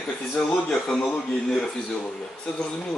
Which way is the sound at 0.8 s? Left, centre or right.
Left.